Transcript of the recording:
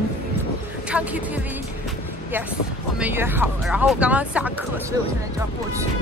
唱 KTV，Yes，我们约好了。然后我刚刚下课，所以我现在就要过去。